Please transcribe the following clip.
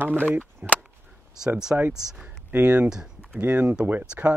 Accommodate said sights, and again, the way it's cut.